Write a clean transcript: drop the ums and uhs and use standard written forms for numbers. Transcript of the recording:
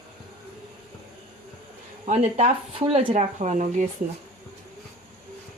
અને તાપ ફૂલ જ રાખવાનો ગેસનો.